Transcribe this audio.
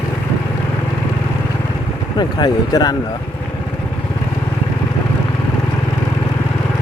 นั่นใครเอ่ยจรันเหรอ?